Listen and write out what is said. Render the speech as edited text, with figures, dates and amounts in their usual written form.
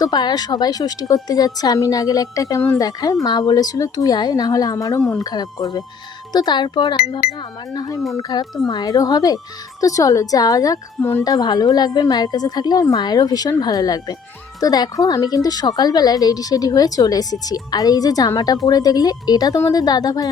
তো পাড়ার সবাই ষষ্ঠী করতে যাচ্ছে, আমি না গেলে একটা কেমন দেখায়। মা বলেছিল তুই আয়, না হলে আমারও মন খারাপ করবে। তো তারপর আমি ভাবলাম আমার না হয় মন খারাপ, তো মায়েরও হবে, তো চলো যাওয়া যাক, মনটা ভালোও লাগবে মায়ের কাছে থাকলে, আর মায়েরও ভীষণ ভালো লাগবে। তো দেখো আমি কিন্তু সকালবেলা রেডি সেডি হয়ে চলে এসেছি। আর এই যে জামাটা পরে দেখলে, এটা তোমাদের দাদাভাই।